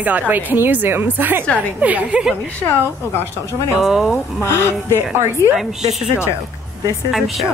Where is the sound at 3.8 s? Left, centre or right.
Centre.